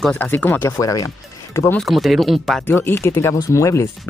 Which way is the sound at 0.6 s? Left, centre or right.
Left.